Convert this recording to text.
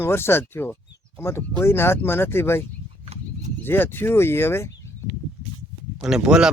વરસાદ થયો, આમાં તો કોઈના હાથમાં નથી ભાઈ, જે થયું એ હવે. અને ભોલા.